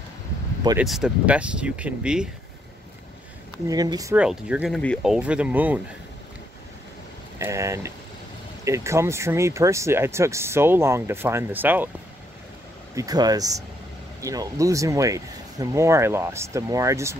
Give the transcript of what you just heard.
but it's the best you can be, then you're going to be thrilled. You're going to be over the moon. And it comes from me personally. I took so long to find this out because, losing weight, the more I lost, the more I just